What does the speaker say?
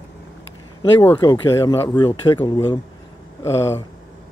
And they work okay. I'm not real tickled with them.